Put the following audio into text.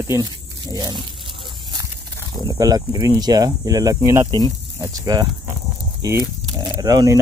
Natin. Ayan. So nakalock rin siya. Ilalak natin at saka i-round.